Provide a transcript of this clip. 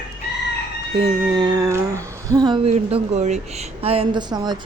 പിന്നെ വീണ്ടും കോഴി. അതെന്താ സംഭവിച്ചത്?